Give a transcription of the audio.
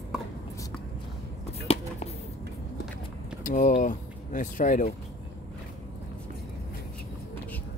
Oh, nice try though.